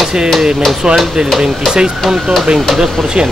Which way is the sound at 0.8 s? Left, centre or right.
Centre.